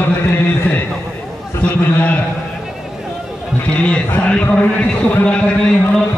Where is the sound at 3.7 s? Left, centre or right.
Centre.